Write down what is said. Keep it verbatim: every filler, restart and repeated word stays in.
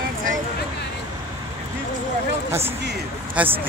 Has, has.